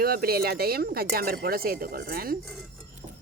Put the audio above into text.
கருவேப்பிலை எல்லாத்தையும் கச்சாம்பருப்போடு சேர்த்துக்கொள்கிறேன்.